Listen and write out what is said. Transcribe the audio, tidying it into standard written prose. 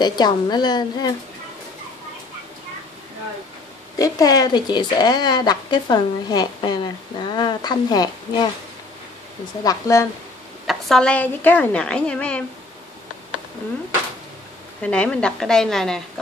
Sẽ chồng nó lên ha. Tiếp theo thì chị sẽ đặt cái phần hạt này nè, đó, thanh hạt nha. Mình sẽ đặt lên, đặt so le với cái hồi nãy nha mấy em. Ừ. Hồi nãy mình đặt ở đây là nè.